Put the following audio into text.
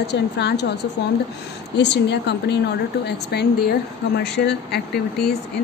And French also formed East India Company in order to expand their commercial activities in.